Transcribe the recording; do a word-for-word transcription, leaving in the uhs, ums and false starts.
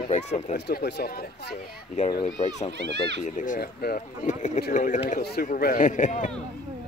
Break something. I still play softball, so. You gotta really break something to break the addiction. Yeah, yeah. But you roll your ankle super bad.